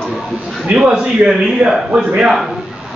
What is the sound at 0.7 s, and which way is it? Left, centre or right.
Speech, centre.